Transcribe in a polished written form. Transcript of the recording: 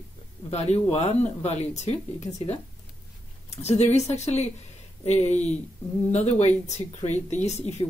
Value 1, value 2, you can see that. So there is actually another way to create these if you